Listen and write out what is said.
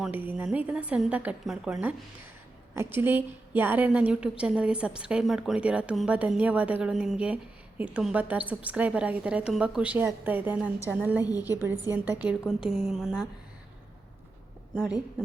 ತೊಗೊಂಡಿದ್ದೀನಿ ನಾನು. ಇದನ್ನು ಸಣ್ಣದಾಗಿ ಕಟ್ ಮಾಡ್ಕೊಳ್ಳೋಣ. ಆ್ಯಕ್ಚುಲಿ ಯಾರ್ಯಾರು ನನ್ನ ಯೂಟ್ಯೂಬ್ ಚಾನಲ್ಗೆ ಸಬ್ಸ್ಕ್ರೈಬ್ ಮಾಡ್ಕೊಂಡಿದ್ದೀರಾ, ತುಂಬ ಧನ್ಯವಾದಗಳು ನಿಮಗೆ. 96 ಸಬ್ಸ್ಕ್ರೈಬರ್ ಆಗಿದ್ದಾರೆ, ತುಂಬ ಖುಷಿ ಆಗ್ತಾಯಿದೆ. ನನ್ನ ಚಾನಲ್ನ ಹೀಗೆ ಬೆಳೆಸಿ ಅಂತ ಕೇಳ್ಕೊತೀನಿ ನಿಮ್ಮನ್ನು. ನೋಡಿ.